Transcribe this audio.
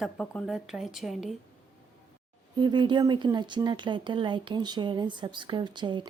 తప్పకుండా ట్రై చేయండి. ఈ వీడియో మీకు నచ్చినట్లయితే like and share and subscribe చేయండి.